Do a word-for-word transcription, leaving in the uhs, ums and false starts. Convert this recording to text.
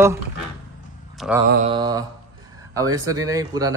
अब यसरी नै पुरानो।